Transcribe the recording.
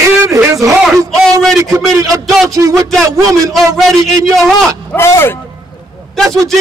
In his heart. You've already committed adultery with that woman already in your heart. Right. That's what